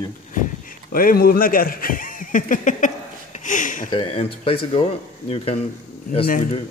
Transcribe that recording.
ओए, move ना कर। Okay, and to place a goal, you can, as we do.